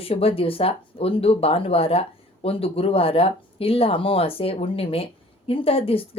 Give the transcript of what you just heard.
ಶುಭ ದಿವಸ ಒಂದು ಭಾನುವಾರ, ಒಂದು ಗುರುವಾರ, ಇಲ್ಲ ಅಮಾವಾಸ್ಯೆ, ಹುಣ್ಣಿಮೆ, ಇಂಥ ದಿವಸ.